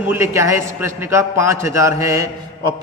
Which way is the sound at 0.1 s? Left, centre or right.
Centre.